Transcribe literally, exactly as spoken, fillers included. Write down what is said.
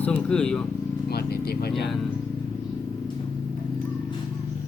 ส่งคืออยู่ งวดนี้ติพ่อจ้ำ แม่น